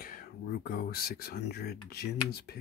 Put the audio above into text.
Ruko 600 Jin's.